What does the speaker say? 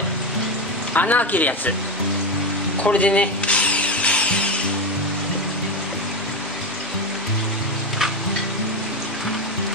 穴開けるやつ。これでね。